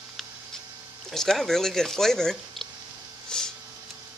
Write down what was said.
It's got really good flavor.